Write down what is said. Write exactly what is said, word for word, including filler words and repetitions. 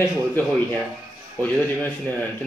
天是我的最后一天，我觉得这边训练真。